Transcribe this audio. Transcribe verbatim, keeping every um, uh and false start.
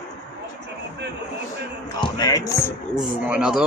Ahmet uzun oynadı.